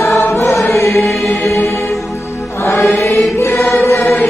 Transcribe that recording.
ഐക്യതയും.